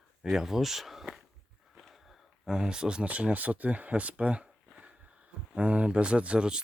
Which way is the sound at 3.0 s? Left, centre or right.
Right.